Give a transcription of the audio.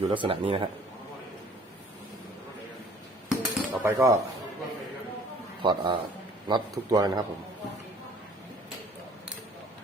อยู่ลักษณะนี้นะฮะ ต่อไปก็ ถอด น็อตทุกตัวเลยนะครับผม